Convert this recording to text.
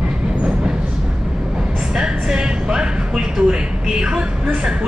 Станция Парк культуры. Переход на Сокольную.